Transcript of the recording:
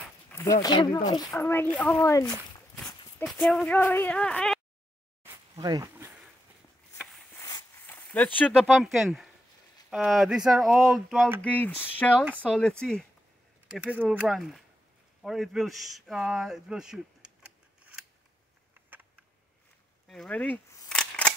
The camera is already on. The camera's already on. Okay. Let's shoot the pumpkin. These are all 12 gauge shells, so let's see if it will run or it will shoot. Okay, ready?